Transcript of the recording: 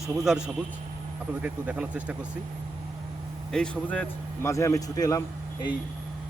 সবুজ আর সবুজ, আপনাদেরকে একটু দেখানোর চেষ্টা করছি। এই সবুজের মাঝে আমি ছুটে এলাম এই।